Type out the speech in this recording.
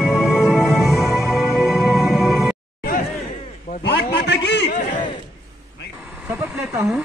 भारत माता की। शपथ लेता हूँ।